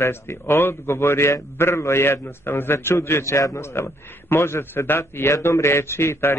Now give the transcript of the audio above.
Odgovor je vrlo jednostavan, začuđujuće jednostavan. Može se dati jednom riječi i ta